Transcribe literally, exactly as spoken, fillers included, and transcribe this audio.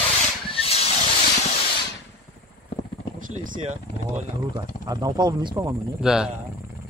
Ушли все. О, круто. Одна упала вниз, по-моему, нет? Да. Да.